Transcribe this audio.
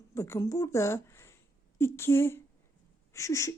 Bakın burada 2 şu.